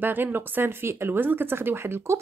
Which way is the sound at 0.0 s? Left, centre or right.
Right.